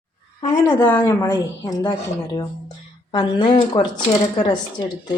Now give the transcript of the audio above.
അങ്ങനെ അതാ നമ്മളെ എന്താക്കിയെന്നറിയോ, വന്ന് കുറച്ച് നേരമൊക്കെ റെസ്റ്റ് എടുത്ത്.